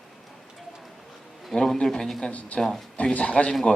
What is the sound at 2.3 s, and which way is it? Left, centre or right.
Speech, left.